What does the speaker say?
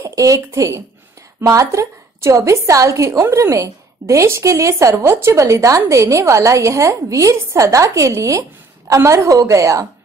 एक थे। मात्र 24 साल की उम्र में देश के लिए सर्वोच्च बलिदान देने वाला यह वीर सदा के लिए अमर हो गया।